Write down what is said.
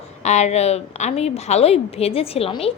আর আমি ভালোই ভেজেছিলাম।